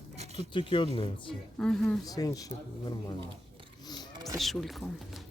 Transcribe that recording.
Тут тільки одне це. Все інше нормально. Це шулька.